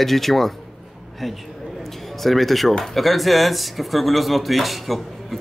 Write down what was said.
Red Team 1. Red. CNB Show. Eu quero dizer antes que eu fiquei orgulhoso do meu tweet, que eu